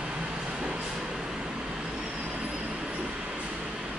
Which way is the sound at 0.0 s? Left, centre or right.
Right.